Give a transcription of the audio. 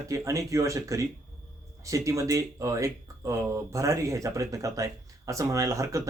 अनेक युवा शेतकरी शेतीमध्ये एक भरारी घ्यायचा प्रयत्न करताय असं म्हणायला हरकत नाही.